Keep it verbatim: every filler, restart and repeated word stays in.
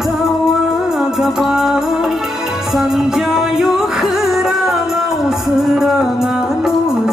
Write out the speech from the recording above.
दाउआ गाबाय सानजायो सोराङाव सोराङा।